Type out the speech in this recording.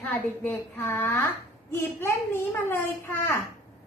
ค่ะเด็กๆคะหยิบเล่มนี้มาเลยค่ะ